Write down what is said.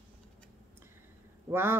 Wow.